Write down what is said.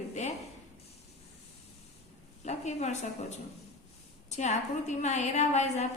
રીતે લખી પણ શકો છો. જે આકૃતિમાં એરા વાઇઝ.